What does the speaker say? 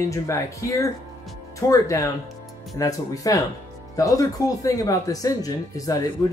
Engine back here, tore it down, and that's what we found. The other cool thing about this engine is that it would